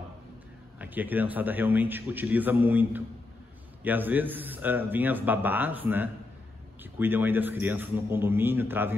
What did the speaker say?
Aqui a criançada realmente utiliza muito. E às vezes vinham as babás, né, que cuidam aí das crianças no condomínio, trazem.